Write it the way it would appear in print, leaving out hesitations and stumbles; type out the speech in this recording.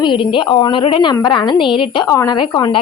വീടിന്റെ ഓണറുടെ നമ്പറാണ്. നേരിട്ട് ഓണറെ കോൺടാക്ട്.